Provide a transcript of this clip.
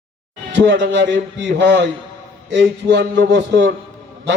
চুয়াডাঙ্গার এমপি হয়। এই 54 বছর।